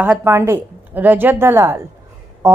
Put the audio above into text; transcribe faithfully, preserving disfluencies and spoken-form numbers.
राहत पांडे, रजत दलाल।